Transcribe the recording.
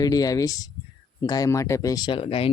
આવીશ ગાય માટે સ્પેશિયલ ગાયની.